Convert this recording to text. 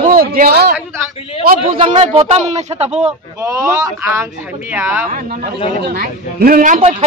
Je o bujaknai bo tamo wngnai sa tabuk. Bo ang saimaya. Nwng ang bai.